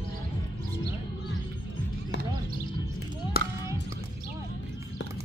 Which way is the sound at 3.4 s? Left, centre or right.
Left.